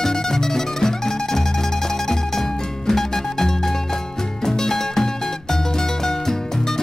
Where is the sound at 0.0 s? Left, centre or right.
Centre.